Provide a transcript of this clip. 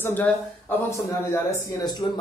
समझाया। अब हम समझाने जा रहे हैं CnH2n।